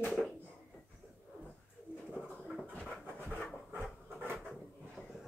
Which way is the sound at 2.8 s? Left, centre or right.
Centre.